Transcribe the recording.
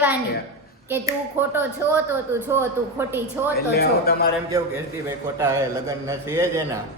કે તું ખોટો છો તો તું છો, તું ખોટી છો તો છો. એટલે હું તમારે એમ કેવું કે એસડી ભાઈ ખોટા હે, લગન નથી જ એના.